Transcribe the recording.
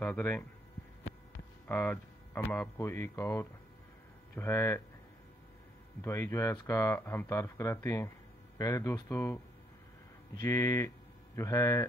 हाज़िर हैं। आज हम आपको एक और जो है दवाई जो है उसका हम तारुफ़ कराते हैं। प्यारे दोस्तों, ये जो है।